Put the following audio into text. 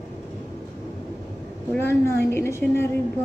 Wala na, hindi na siya na-revive.